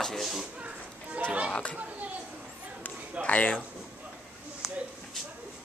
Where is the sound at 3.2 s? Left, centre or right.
Left.